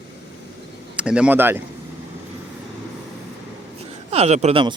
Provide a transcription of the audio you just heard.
Йдемо далі. А вже пройдемо.